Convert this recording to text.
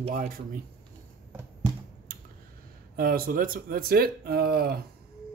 Wide for me. So that's it.